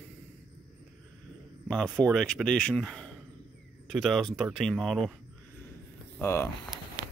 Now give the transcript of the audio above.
My Ford Expedition 2013 model.